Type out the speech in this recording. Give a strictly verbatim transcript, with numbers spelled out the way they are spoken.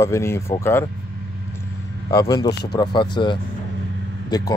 Va veni în focar, având o suprafață de